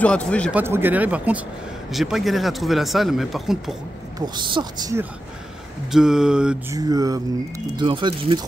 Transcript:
Dur à trouver, j'ai pas trop galéré. Par contre, j'ai pas galéré à trouver la salle, mais par contre, pour sortir en fait, du métro.